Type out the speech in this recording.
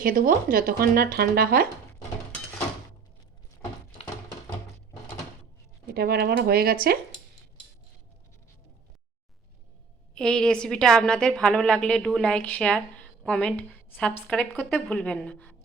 রেখে দেবো যতক্ষণ না ঠান্ডা হয়। এটা আবার আমার হয়ে গেছে। এই রেসিপিটা আপনাদের ভালো লাগলে do like, share, comment, subscribe করতে ভুলবেন না।